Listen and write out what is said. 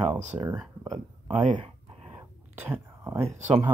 House there, but I somehow.